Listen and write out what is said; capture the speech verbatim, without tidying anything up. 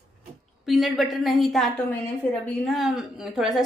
Peanut butter नहीं था तो मैंने फिर अभी ना थोड़ा सा।